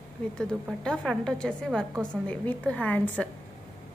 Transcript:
With dupatta. Front వచ్చేసి work వస్తుంది with hands.